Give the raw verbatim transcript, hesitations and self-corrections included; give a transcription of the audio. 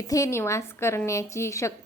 तिथे निवास करण्याची शक्ती.